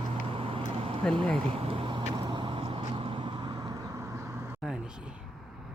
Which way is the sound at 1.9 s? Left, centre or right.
Right.